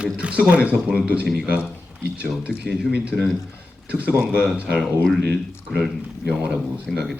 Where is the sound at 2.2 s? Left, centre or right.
Centre.